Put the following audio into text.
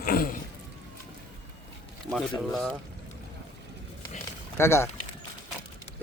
মাশাআল্লাহ। কাকা।